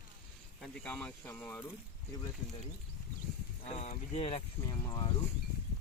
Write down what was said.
కంచి కామాక్షి అమ్మవారు, త్రిపుర సుందరి, విజయలక్ష్మి అమ్మవారు.